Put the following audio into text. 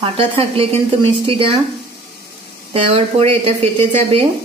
ফাটা থাকলে কিন্তু মিষ্টিটা দেওয়ার পরে এটা ফেটে যাবে।